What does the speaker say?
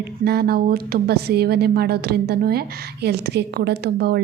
ನಾವು ತುಂಬ ಸೇವನೆ ಮಾಡೋದ್ರಿಂದನೂ ಹೆಲ್ತ್ಗೆ ಕೂಡ ತುಂಬ ಒಳ್ಳೆ.